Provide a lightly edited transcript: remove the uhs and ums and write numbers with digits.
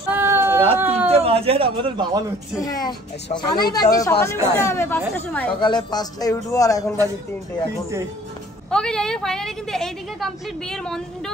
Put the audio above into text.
রাত 3টে বাজে আর আমাদের বাবাল হচ্ছে। হ্যাঁ, সকালে বাজে, সকালে উঠতে হবে 5টার সময়। সকালে 5টায় উঠবো আর এখন বাজে 3টে। এখন ওকে, যাই হোক, ফাইনালি কিন্তু এইদিকে কমপ্লিট বিয়ের মণ্ডপ।